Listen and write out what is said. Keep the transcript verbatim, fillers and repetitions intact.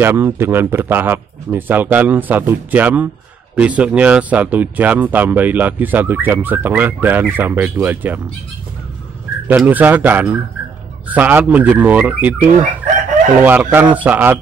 Jam dengan bertahap, misalkan satu jam, besoknya satu jam, tambahi lagi satu jam setengah, dan sampai dua jam. Dan usahakan saat menjemur itu keluarkan saat.